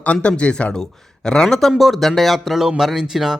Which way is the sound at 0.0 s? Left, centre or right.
Left.